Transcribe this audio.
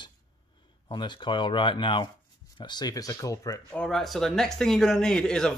On this coil right now. Let's see if it's a culprit. All right, so the next thing you're going to need is a